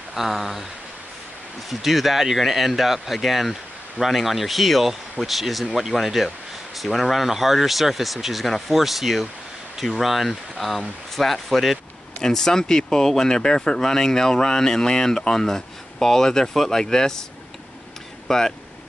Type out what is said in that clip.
If you do that, you're going to end up, again, running on your heel, which isn't what you want to do. So you want to run on a harder surface, which is going to force you to run flat-footed. And some people, when they're barefoot running, they'll run and land on the ball of their foot like this. But